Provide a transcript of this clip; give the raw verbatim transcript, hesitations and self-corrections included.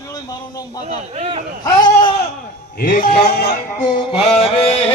મારું નામ માતા. એ કંકુ ભરે.